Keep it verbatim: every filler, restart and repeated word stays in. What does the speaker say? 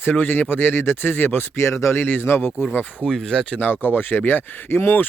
Ludzie nie podjęli decyzji, bo spierdolili znowu, kurwa, w chuj w rzeczy naokoło siebie i muszą.